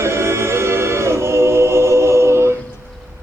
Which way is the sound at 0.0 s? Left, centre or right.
Right.